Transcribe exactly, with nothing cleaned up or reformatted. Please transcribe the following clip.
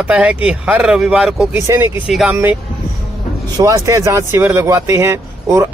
है कि हर रविवार को किसी न किसी गांव में स्वास्थ्य जांच शिविर लगवाते हैं और।